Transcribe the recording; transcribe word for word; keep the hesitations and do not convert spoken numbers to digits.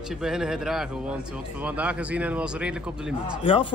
Beginnen gedragen, want wat we vandaag gezien hebben was redelijk op de limiet. Ja.